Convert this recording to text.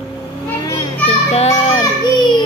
Pintar.